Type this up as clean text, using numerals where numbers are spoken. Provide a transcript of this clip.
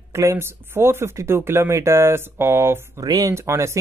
Claims 452 kilometers of range on a